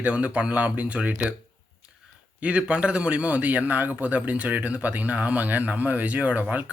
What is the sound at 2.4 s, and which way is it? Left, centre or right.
A man's voice, right.